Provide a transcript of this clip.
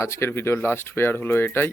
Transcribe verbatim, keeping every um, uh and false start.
আজকের ভিডিওর last pair হলো এটাই।